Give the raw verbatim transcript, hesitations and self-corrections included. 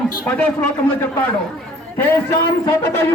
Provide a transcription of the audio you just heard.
పదో శ్లోకంలో చెప్తాడు. తేషాం సతత.